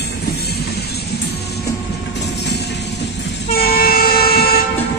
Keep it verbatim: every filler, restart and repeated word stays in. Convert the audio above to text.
(no speech)